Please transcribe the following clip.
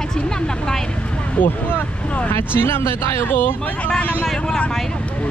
29 năm làm tay đấy. Ui, 29 năm tay tay hả cô? Mới 3 năm nay cô làm máy đấy.